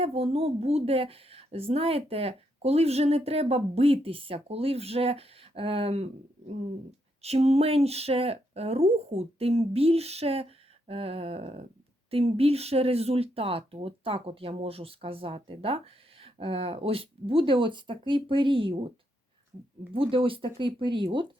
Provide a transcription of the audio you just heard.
Воно буде, знаєте, коли вже не треба битися, коли вже чим менше руху, тим більше результату. От так от я можу сказати. Да? Ось буде ось такий період. Буде ось такий період.